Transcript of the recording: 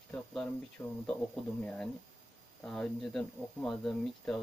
Kitapların birçoğunu da okudum yani. Daha önceden okumadığım bir kitabı.